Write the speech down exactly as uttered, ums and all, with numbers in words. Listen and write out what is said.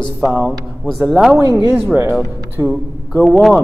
Found was allowing Israel to go on.